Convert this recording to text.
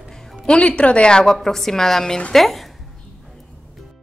Un litro de agua aproximadamente.